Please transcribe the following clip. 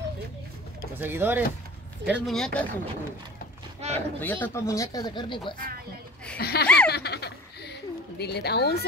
Los seguidores. ¿Quieres muñecas? Tú ya estás para muñecas de carne y hueso. Dile, aún.